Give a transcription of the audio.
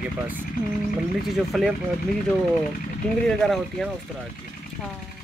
बस। मतलब नीचे जो फ्लेम, नीचे जो किंगरी वगैरह होती है ना, उस तरह की। हाँ।